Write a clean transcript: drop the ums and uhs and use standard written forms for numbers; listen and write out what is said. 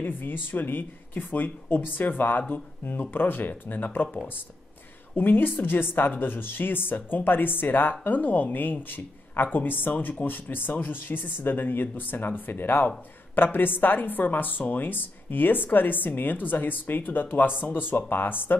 Vício ali que foi observado no projeto, né, na proposta. O ministro de Estado da Justiça comparecerá anualmente à Comissão de Constituição, Justiça e Cidadania do Senado Federal para prestar informações e esclarecimentos a respeito da atuação da sua pasta.